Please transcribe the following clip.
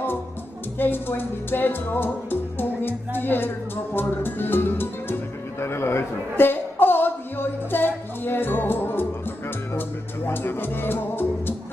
Y tengo en mi pecho un infierno por ti. Te odio y te quiero, porque a ti te debo.